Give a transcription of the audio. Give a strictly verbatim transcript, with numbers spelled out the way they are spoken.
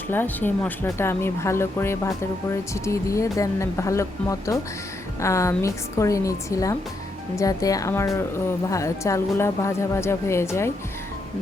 সেই মশলাটা আমি ভালো করে ভাতের উপরে ছিটিয়ে দিয়ে দেন ভালো মতো মিক্স করে নিচ্ছিলাম, যাতে আমার চালগুলা ভাজা ভাজা হয়ে যায়।